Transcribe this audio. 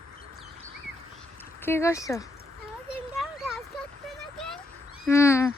কি করছো? হুম।